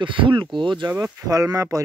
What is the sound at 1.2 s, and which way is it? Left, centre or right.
Speech, right.